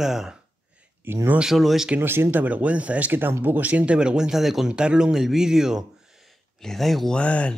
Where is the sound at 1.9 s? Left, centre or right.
Right; by 7.6 s centre.